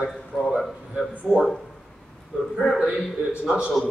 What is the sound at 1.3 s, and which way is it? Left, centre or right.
Speech, centre.